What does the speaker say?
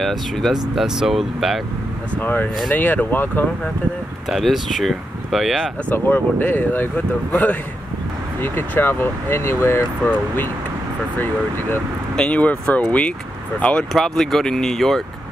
That's true. That's so back. That's hard. And then you had to walk home after that? That is true. But yeah. That's a horrible day. Like, what the fuck? You could travel anywhere for a week for free. Where would you go? Anywhere for a week? I would probably go to New York.